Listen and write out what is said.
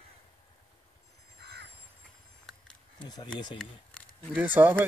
नहीं सर, ये सही है। ये साफ है।